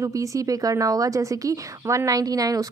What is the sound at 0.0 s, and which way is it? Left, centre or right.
A woman's voice, right.